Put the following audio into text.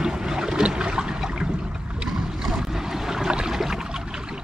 (no speech)